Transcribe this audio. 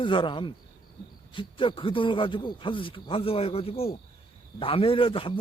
사람 진짜 그 돈을 가지고 환수해가지고 남해라도 한.